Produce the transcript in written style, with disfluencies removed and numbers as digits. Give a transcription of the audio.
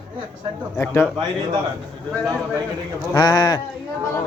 একটা। হ্যাঁ হ্যাঁ।